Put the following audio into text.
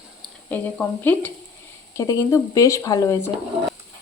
এই যে কমপ্লিট, খেতে কিন্তু বেশ ভালো হয়েছে।